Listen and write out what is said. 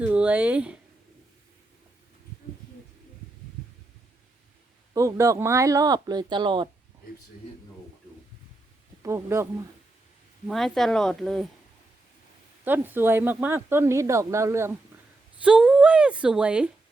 สวย ปลูกดอกไม้รอบเลยตลอด Hebst du hinten hoch, du. ปลูกดอกไม้ตลอดเลย ต้นสวยมากๆ ต้นนี้ดอกดาวเรือง สวยสวย